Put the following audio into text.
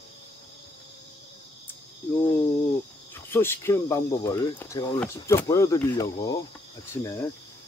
요 축소시키는 방법을 제가 오늘 직접 보여드리려고 아침에.